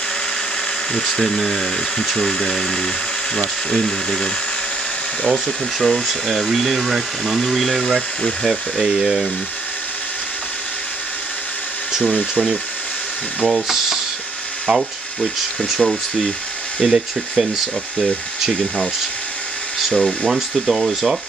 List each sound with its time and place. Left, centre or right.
0.9 s speech: centre
5.3 s speech: centre
12.0 s speech: left
13.5 s speech: centre
15.8 s speech: centre
19.9 s speech: centre
20.2 s speech: centre